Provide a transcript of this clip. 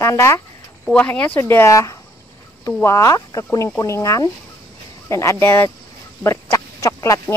Tanda buahnya sudah tua, kekuning-kuningan, dan ada bercak coklatnya.